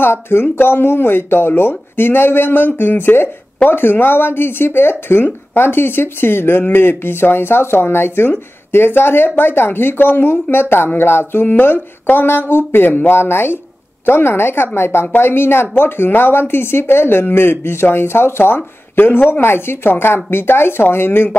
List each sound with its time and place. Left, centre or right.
0.0 s speech: left